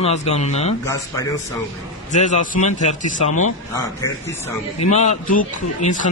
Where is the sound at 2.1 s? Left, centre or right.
Left.